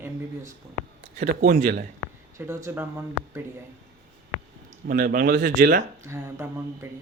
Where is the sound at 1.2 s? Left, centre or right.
Right.